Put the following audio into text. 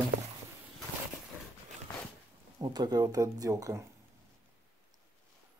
Вот такая вот отделка.